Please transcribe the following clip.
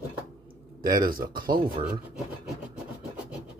That is a clover.